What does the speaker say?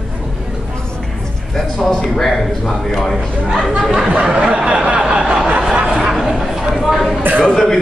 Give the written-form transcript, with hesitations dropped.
That saucy rabbit is not in the audience tonight, is it? Those of you